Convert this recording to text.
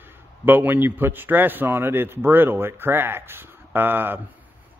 But when you put stress on it, it's brittle, it cracks.